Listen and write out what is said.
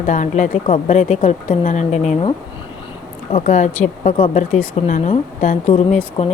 దాంట్లో అయితే కొబ్బరి అయితే కలుపుతున్నానండి. నేను ఒక చిప్ప కొబ్బరి తీసుకున్నాను, దాన్ని తురిమేసుకొని.